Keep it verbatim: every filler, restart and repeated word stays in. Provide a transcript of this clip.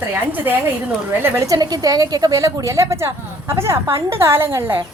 അഞ്ച് തേങ്ങ ഇരുന്നൂറ് രൂപ അല്ലേ? വെളിച്ചെണ്ണയ്ക്കും തേങ്ങയ്ക്കൊക്കെ വില കൂടി അല്ലേ അപ്പച്ചാ? അപ്പച്ചാ, പണ്ട് കാലങ്ങളിലെ.